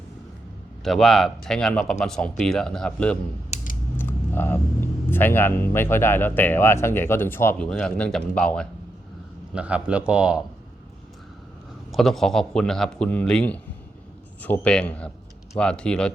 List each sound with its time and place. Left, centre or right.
0.9 s speech: centre
3.5 s a sound: left
3.9 s speech: centre
11.9 s speech: centre